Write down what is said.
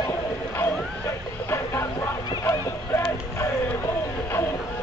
Ooh, shake, shake, I drop. What the daddy said. Ooh, ooh.